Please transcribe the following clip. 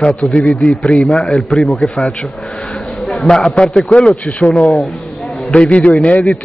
Fatto DVD prima, è il primo che faccio, ma a parte quello ci sono dei video inediti.